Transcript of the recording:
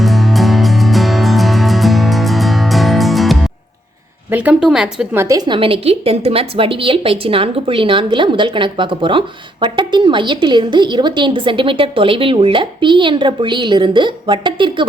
Welcome to maths with Mathesh. நம்ம இன்னைக்கு 10th maths வடிவியல் பயிற்சி 4.4 முதல் கணக்கு பார்க்க போகிறோம். வட்டத்தின் மையத்திலிருந்து 25 சென்டிமீட்டர் தொலைவில் உள்ள P என்ற புள்ளியிலிருந்து வட்டத்திற்கு